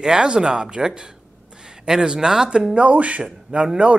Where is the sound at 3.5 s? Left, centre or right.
Right.